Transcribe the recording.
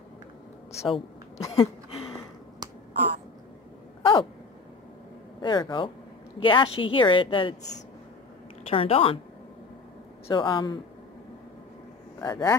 So, oh, there we go. You can actually hear it that it's turned on. So, that